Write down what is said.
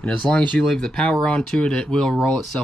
And as long as you leave the power on to it, it will roll itself